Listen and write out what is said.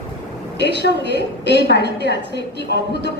এর সঙ্গে এই বাড়িতে আছে একটি অভূতপূর্ব।